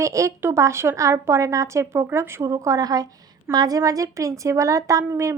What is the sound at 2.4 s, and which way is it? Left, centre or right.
A woman's voice, right.